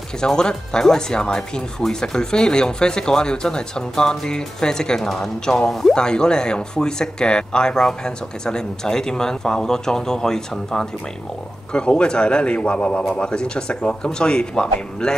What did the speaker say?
其實我覺得大家可以試下買偏灰色，除非你用啡色嘅話，你要真係襯翻啲啡色嘅眼妝。但係如果你係用灰色嘅 eyebrow pencil，其實你唔使點樣化好多妝都可以襯翻條眉毛咯。佢好嘅就係咧，你要畫畫畫畫畫佢先出色咯。咁所以畫眉唔叻。